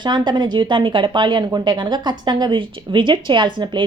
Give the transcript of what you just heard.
ప్రశాంతమైన జీవితాన్ని గడపాలి అనుకుంటే కనుక ఖచ్చితంగా విజిట్ చేయాల్సిన ప్లేస్.